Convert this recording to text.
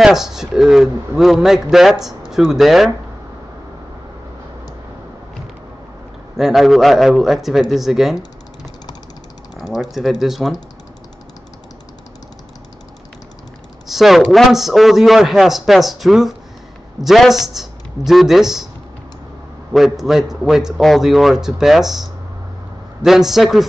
Will make that through there. Then I will activate this again. I will activate this one. So once all the ore has passed through, just do this. Wait all the ore to pass. Then sacrifice.